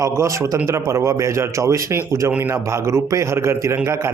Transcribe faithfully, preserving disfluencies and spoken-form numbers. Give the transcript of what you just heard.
August સ્વતંત્ર પર્વ બે હજાર ચોવીસની ઉજવણીના ભાગરૂપે હર ઘર તિરંગા.